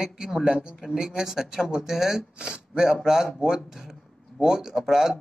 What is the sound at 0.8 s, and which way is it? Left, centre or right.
Speech, centre.